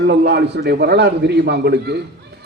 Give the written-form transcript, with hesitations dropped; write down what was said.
ஸல்லல்லாஹு அலைஹி வஸல்லம் வரலாறு தெரியுமா உங்களுக்கு?